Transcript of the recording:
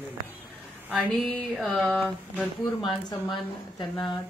आणि भरपूर मान सन्मान त्यांना.